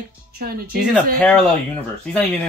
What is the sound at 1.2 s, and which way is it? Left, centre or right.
Speech, centre.